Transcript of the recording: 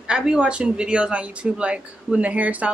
I be watching videos on YouTube like when the hairstylist